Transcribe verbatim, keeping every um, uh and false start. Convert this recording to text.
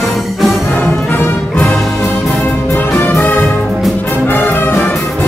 (no speech)